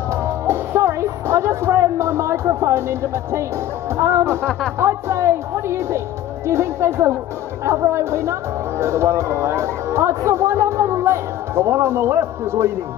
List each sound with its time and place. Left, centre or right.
0.5 s music: right
3.9 s speech: right